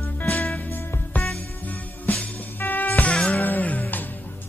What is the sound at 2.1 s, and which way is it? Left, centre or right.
Music, left.